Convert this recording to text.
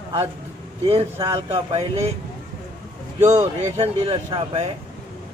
आज 3 साल का पहले जो ration dealer shop है।